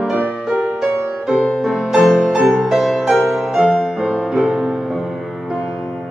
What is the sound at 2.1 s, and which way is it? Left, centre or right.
Music, centre.